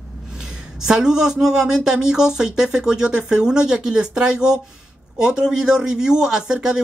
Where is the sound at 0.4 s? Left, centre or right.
Centre.